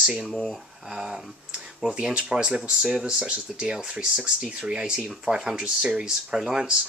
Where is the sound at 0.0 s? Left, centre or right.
Centre.